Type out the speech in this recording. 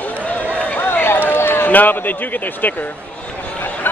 No, but they do get their sticker.